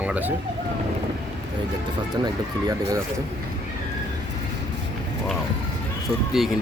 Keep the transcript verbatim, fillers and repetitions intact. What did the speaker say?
বাংলাদেশে। এই দেখতে পাচ্ছেন, একদম ক্লিয়ার দেখা যাচ্ছে। ওয়াও, সত্যি কিন্তু।